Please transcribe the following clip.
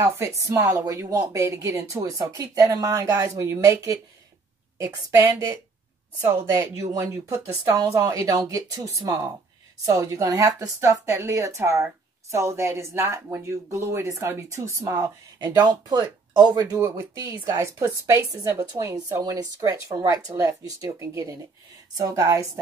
Outfit smaller where you won't be able to get into it. So keep that in mind, guys, when you make it, expand it so that when you put the stones on, it don't get too small. So you're going to have to stuff that leotard so that it's not, when you glue it, it's going to be too small. And don't overdo it with these, guys. Put spaces in between so when it's stretched from right to left, you still can get in it. So guys,